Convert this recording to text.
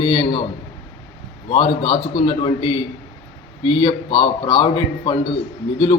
ఉంది. వారు దాచుకున్నటువంటి PF provident fund నిధులు.